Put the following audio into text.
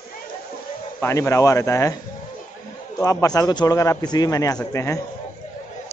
पानी भरा हुआ रहता है। तो आप बरसात को छोड़कर आप किसी भी महीने आ सकते हैं।